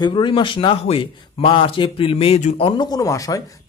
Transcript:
ফেব্রুয়ারি মাস না হয়ে March, April, May, June অন্য কোনো মাস হয়,